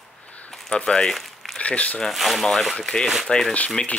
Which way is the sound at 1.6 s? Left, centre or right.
Left.